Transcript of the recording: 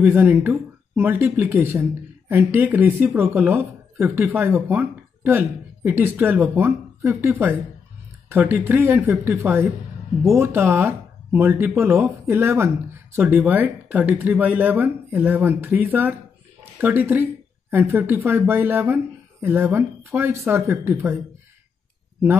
Division into multiplication and take reciprocal of 55 upon 12. It is 12 upon 55. 33 and 55 both are multiple of 11. So divide 33 by 11, 11 threes are 33, and 55 by 11, 11 fives are 55. Now